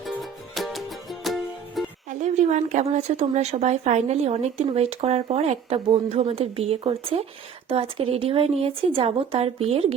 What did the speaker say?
Hello everyone, কেমন আছো তোমরা সবাই? ফাইনালি অনেকদিন ওয়েট করার পর একটা বন্ধু আমাদের বিয়ে করছে, তো আজকে রেডি হয়ে নিয়েছি, যাব তার বিয়ের।